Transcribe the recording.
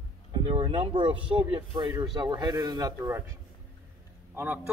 And there were a number of Soviet freighters that were headed in that direction. On October